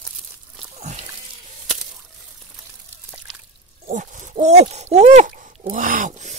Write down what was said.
Oh, wow.